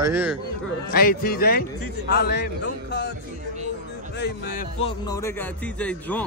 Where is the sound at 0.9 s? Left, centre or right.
Left.